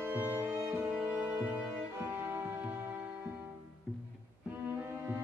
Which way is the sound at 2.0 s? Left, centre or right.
Right.